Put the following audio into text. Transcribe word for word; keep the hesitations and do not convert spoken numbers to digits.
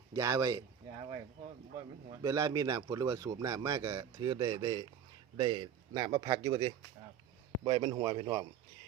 ยาไว้ ยาไว้เพราะบ่ให้มันหัว เวลามีน้ำฝนหรือว่าสูบน้ำมากก็ถือได้ได้ได้น้ำมาพักอยู่บ่ติ ครับ บ่ให้มันหัวพี่น้อง